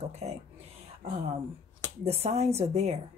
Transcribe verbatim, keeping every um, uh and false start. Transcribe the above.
Okay. Um, the signs are there.